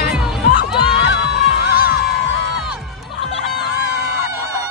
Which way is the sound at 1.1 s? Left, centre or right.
Centre.